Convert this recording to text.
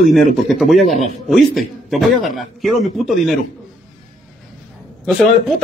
Dinero, porque te voy a agarrar. ¿Oíste? Te voy a agarrar. Quiero mi puto dinero. No sé dónde puta.